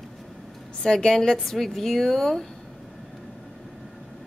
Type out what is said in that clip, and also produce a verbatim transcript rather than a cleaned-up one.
So again, let's review.